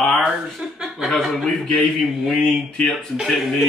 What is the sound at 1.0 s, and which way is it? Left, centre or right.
Speech, centre.